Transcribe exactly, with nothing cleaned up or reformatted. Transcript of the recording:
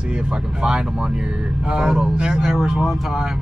See if I can find them on your photos. Uh, There, there was one time.